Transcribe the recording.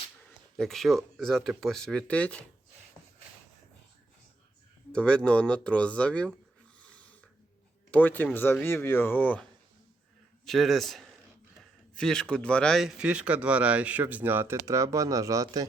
Якщо взяти посвітить, то видно, воно трос завів. Потім завів його через фішку дверей. Фішка дверей, щоб зняти, треба нажати.